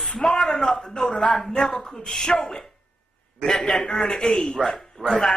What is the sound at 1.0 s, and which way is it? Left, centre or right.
Speech, left.